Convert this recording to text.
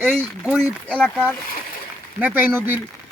এই গরিব এলাকার নেতাই নদীর।